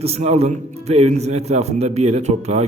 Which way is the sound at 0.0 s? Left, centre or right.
Right.